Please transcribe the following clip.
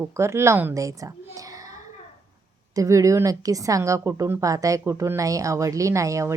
Cooker लावून द्यायचा. ते व्हिडिओ नक्कीच सांगा कुठून पाहताय, कुठून नाही, आवडली नाही आवडली.